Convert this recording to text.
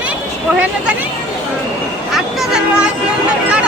ওখানে জানি আটকা জানি হয়।